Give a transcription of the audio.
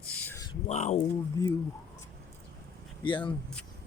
Wow, view. Yan.